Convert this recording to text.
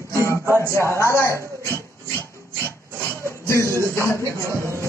बजा।